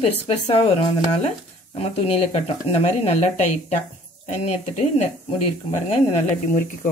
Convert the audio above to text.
பெருசு பெருசாக வரும், அதனால் நம்ம துணியில் கட்டுறோம். இந்த மாதிரி நல்லா டைட்டாக தண்ணி எடுத்துகிட்டு இந்த முடி இருக்கும் பாருங்கள், இந்த நல்லா இப்படி முறுக்கிக்கோ.